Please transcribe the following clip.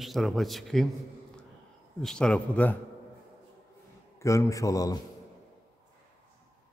Üst tarafa çıkayım. Üst tarafı da görmüş olalım.